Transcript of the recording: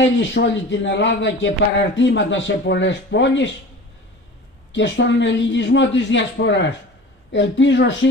Μέλη σε όλη την Ελλάδα και παραρτήματα σε πολλές πόλεις και στον ελληνισμό της διασποράς. Ελπίζω.